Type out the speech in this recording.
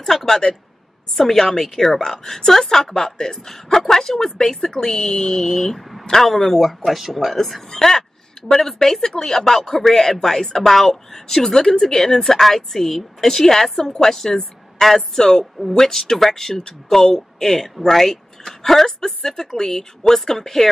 Talk about that some of y'all may care about. So let's talk about this. Her question was basically, I don't remember what her question was, but it was basically about career advice, about she was looking to get into IT and she had some questions as to which direction to go in, right? Her specifically was comparing.